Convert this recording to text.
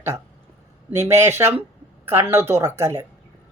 നിമേഷം കണ്ണു തുറക്കൽ.